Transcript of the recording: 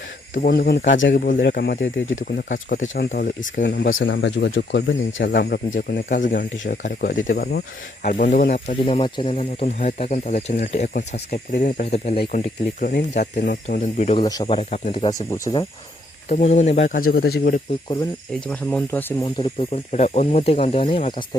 তো বন্ধুগণ, কাজ আগে বললে আমাদের দিয়ে যদি কোনো কাজ করতে চান তাহলে স্ক্রিনের নাম্বার আছে, নাম্বার যোগাযোগ করবেন। ইনশাআল্লাহ আমরা আপনি যে কোনো কাজ গ্যারান্টি সহকারে করে দিতে পারবো। আর বন্ধুগণ, আপনার যদি আমার চ্যানেলে নতুন হয়ে থাকেন তাহলে চ্যানেলটি এখন সাবস্ক্রাইব করে দিন, পাশে বেল আইকনটি ক্লিক করে নিন, যাতে নতুন নতুন ভিডিওগুলো সবার আগে আপনাদের কাছে পৌঁছে যায়। তো বন্ধুগণ, এবার কাজের কথা সেগুলো প্রয়োগ করবেন। এই যে আমার মন্ত্র আছে, মন্ত্রটি প্রয়োগ করবেন, এটা অনুমতি গান দেওয়া নেই আমার কাছ থেকে।